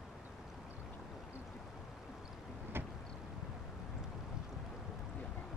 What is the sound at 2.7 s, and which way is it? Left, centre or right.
Vehicle, right.